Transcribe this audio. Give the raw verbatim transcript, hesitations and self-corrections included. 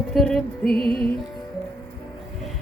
Тремтить.